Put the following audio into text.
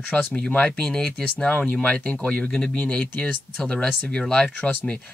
Trust me, you might be an atheist now and you might think, oh, you're going to be an atheist till the rest of your life. Trust me,